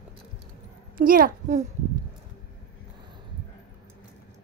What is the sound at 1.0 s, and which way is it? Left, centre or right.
Speech, right.